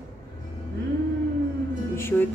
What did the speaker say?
Еще и